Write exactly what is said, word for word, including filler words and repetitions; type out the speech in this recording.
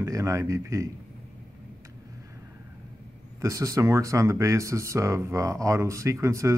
N I B P. The system works on the basis of uh, auto sequences.